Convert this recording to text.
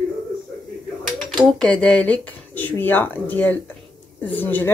وكذلك شوية ديال الزنجلان.